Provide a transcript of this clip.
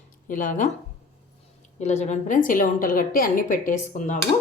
ఇలాగా ఇలా చూడండి ఫ్రెండ్స్, ఇలా ఉంటలు కట్టి అన్నీ పెట్టేసుకుందాము.